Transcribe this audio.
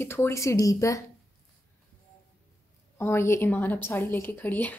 थोड़ी सी डीप है। और ये ईमान अब साड़ी लेके खड़ी है।